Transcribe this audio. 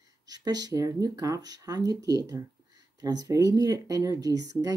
Shpeshherë një kafshë ha një tjetër. Transferimi i energjisë nga.